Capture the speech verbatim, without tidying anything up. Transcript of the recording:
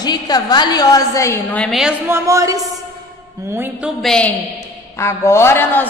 Dica valiosa aí, não é mesmo, amores? Muito bem. Agora nós